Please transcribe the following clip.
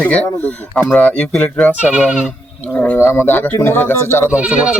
থেকে আমরা ইউক্যালিপটাস এবং আমাদের আকাশমণি গাছের চারা ধ্বংস করছি।